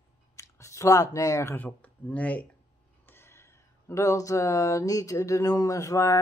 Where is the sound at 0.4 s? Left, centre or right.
Left.